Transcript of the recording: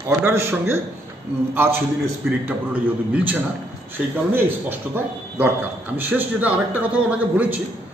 অর্ডারের সঙ্গে আজ সেদিনের স্পিরিটটা পুরোটা যেহেতু মিলছে না, সেই কারণে এই স্পষ্টতা দরকার। আমি শেষ যেটা আরেকটা কথা ওনাকে বলেছি।